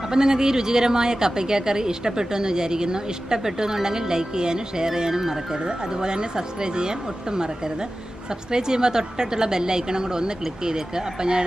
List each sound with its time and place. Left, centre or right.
0.1 s a woman's voice: right
5.7 s a woman's voice: right